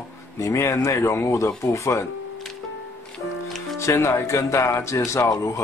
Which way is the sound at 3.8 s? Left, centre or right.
Left.